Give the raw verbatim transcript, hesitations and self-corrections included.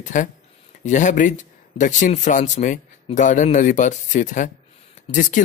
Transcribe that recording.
है। यह ब्रिज दक्षिण फ्रांस में गार्डन नदी पर स्थित है, जिसकी।